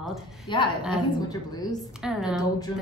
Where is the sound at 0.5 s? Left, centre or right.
Centre.